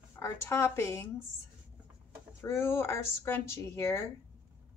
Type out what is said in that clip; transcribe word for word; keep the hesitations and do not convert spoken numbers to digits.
Our toppings through our scrunchie here.